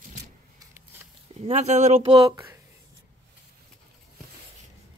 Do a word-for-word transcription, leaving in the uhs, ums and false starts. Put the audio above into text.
Another little book.